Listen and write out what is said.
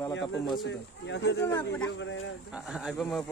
Kapé mésudun? Aipé.